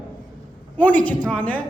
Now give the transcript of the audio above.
12 tane.